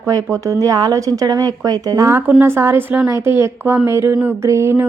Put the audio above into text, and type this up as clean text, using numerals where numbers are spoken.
ఎక్కువైపోతుంది, ఆలోచించడమే ఎక్కువ అవుతుంది. నాకున్న సారీస్ లోనైతే ఎక్కువ మెరూన్, గ్రీన్.